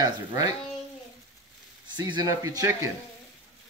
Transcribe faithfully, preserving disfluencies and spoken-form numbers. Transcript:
Hazard, right? Season up your chicken.